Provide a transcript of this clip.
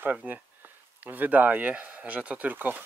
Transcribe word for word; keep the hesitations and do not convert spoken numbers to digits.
Pewnie wydaje, że to tylko